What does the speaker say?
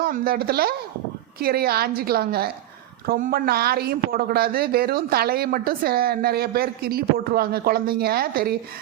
அந்த இடத்துல கீரையை ஆஞ்சிக்கலாங்க. ரொம்ப நாரையும் போடக்கூடாது. வெறும் தலையை மட்டும் நிறைய பேர் கிள்ளி போட்டுருவாங்க குழந்தைங்க.